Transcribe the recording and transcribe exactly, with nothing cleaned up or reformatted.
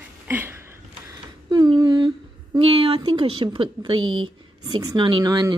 Mm, yeah, I think I should put the six ninety-nine.